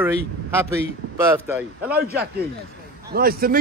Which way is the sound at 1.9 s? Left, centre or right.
Right.